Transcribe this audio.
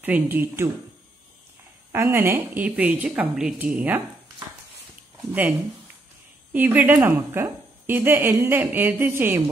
22. അങ്ങനെ ഈ page complete ചെയ്യുക. Then ഇവിടെ നമുക്ക് ഇത് എല്ലാം ഏത് ചെയ്യുമ്പോൾ.